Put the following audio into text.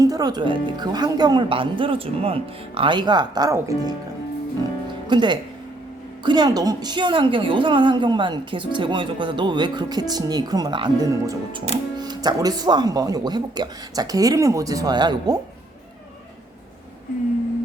만들어줘야 돼. 그 환경을 만들어주면 아이가 따라오게 되니까. 근데 그냥 너무 쉬운 환경, 요상한 환경만 계속 제공해줘서 너 왜 그렇게 치니? 그러면 안 되는 거죠, 그렇죠? 자, 우리 수아 한번 요거 해볼게요. 자, 걔 이름이 뭐지, 수아야? 요거?